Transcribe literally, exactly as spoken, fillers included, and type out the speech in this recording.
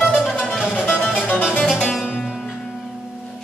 (no speech)